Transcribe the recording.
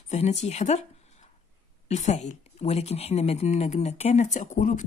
فهنا تيحضر الفاعل، ولكن حنا مادامنا قلنا كانت تاكل.